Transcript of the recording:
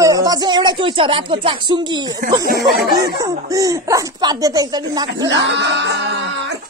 त चाहिँ एउटा चोइस छ, रातको चाक सुङ्गी रात पात्दै त एकचोटि नाक।